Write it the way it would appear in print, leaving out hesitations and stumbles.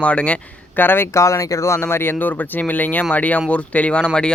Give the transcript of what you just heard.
மாடுங்க. கறவை கால் அணைக்கிறதோ அந்த மாதிரி எந்த ஒரு பிரச்சனையும் இல்லைங்க. மடியாம்பூர் தெளிவான.